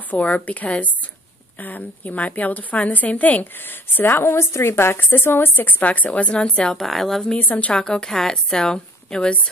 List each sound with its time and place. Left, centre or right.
0.1 s a woman's voice: left
2.0 s a woman's voice: left
3.5 s a woman's voice: left
5.1 s a woman's voice: left
5.6 s a woman's voice: left
6.3 s speech: left
6.9 s speech: centre
7.3 s speech: left
7.7 s speech: left